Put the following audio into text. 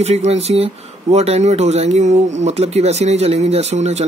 Frequency है वो attenuate हो जाएंगी, वो मतलब कि वैसी नहीं चलेंगी जैसे उन्हें चलना।